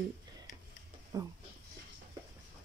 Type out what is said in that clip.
اهو.